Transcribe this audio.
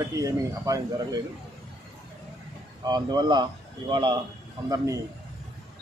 ఏమీ అపాయం జరగలేదు. అందువల్ల ఇవాళ అందరినీ.